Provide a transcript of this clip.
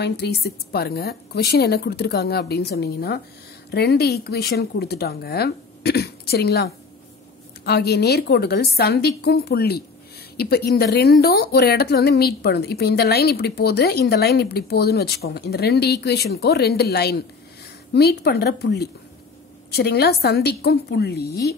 36 பாருங்க. கொஸ்டின் என்ன கொடுத்துருக்காங்க அப்படின்னு சொன்னீங்கன்னா ரெண்டு ஈக்குவேஷன் கொடுத்துட்டாங்க. சரிங்களா? ஆகிய நேர்கோடுகள் சந்திக்கும் புள்ளி. இப்ப இந்த ரெண்டும் ஒரு இடத்துல வந்து மீட் பண்ணுது. இப்ப இந்த லைன் இப்படி போகுது, இந்த லைன் இப்படி போகுதுன்னு வச்சுக்கோங்க. இந்த ரெண்டு ஈக்குவேஷனுக்கும் ரெண்டு லைன் மீட் பண்ற புள்ளி. சரிங்களா? சந்திக்கும் புள்ளி.